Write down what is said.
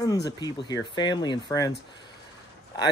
Tons of people here, family and friends. I